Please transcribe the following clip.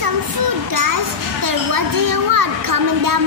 Some food, guys. Then what do you want? Comment down.